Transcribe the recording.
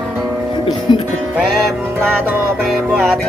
Pem la tô pem wa